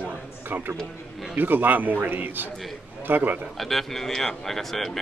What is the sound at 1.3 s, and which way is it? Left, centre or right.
Speech, right.